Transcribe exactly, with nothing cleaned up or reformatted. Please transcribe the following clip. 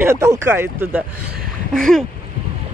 Меня толкает туда.